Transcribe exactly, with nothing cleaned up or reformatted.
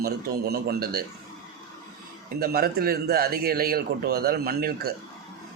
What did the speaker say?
மருத்துவம் குணம் கொண்டது. இந்த மரத்திலிருந்து அதிக இலைகள் கொட்டுவதால் மண்ணில் க.